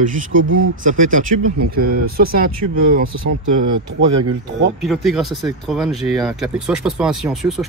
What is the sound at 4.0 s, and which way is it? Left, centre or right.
Speech, right.